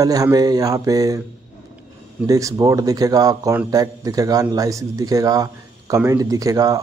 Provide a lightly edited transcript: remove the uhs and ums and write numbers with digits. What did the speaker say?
पहले हमें यहाँ पे डेस्कबोर्ड दिखेगा, कॉन्टैक्ट दिखेगा, एनालिसिस दिखेगा, कमेंट दिखेगा।